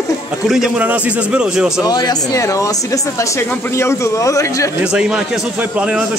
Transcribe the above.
A kvůli němu na nás nic nezbylo, že jo? Samozřejmě. No jasně, no, asi 10 tašek, mám plný auto, no, takže. Mě zajímá, jaké jsou tvoje plány na.